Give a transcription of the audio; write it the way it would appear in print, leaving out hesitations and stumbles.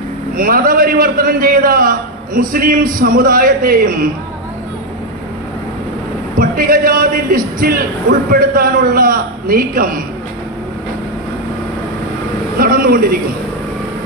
മതപരിവർത്തനം ചെയ്ത മുസ്ലിം സമുദായത്തെയും പട്ടികജാതി ലിസ്റ്റിൽ ഉൾപ്പെടുത്താനുള്ള നീക്കം നടന്നുകൊണ്ടിരിക്കുന്നു.